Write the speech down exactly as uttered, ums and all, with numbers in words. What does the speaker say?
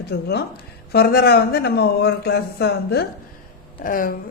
இருக்கிறோம். ஃபர்தராக வந்து நம்ம ஒவ்வொரு கிளாஸஸாக வந்து.